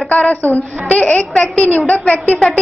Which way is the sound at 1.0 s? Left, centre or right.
Centre.